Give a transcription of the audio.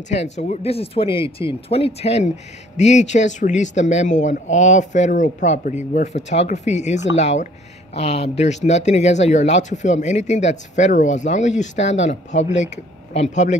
So this is 2018. 2010, DHS released a memo on all federal property where photography is allowed. There's nothing against that. You're allowed to film anything that's federal as long as you stand on public.